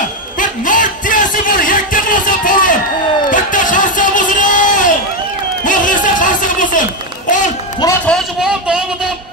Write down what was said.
Bir nor tiyasi bor, yakka qilasan polvon. Bitta qarsak bo'lsin. Muxlislar qarsak bo'lsin. Ol, Po'lat hoji bobo nomidan.